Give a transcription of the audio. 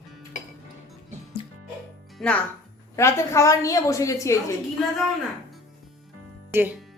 না, রাতের খাবার নিয়ে বসে গেছি। এই যে গিলা দাও না। যে।